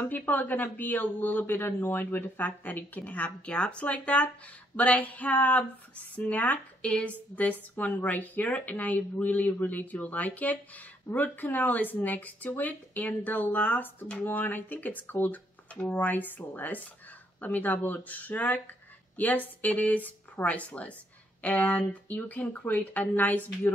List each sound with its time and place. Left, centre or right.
0.0 s speech: left
4.7 s a sound: centre
6.1 s speech: centre